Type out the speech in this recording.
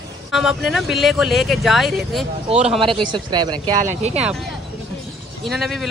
हम अपने ना बिल्ले को लेके जा ही रहे थे और हमारे कोई सब्सक्राइबर हैं, क्या हाल है, ठीक है आप? इन्होंने भी।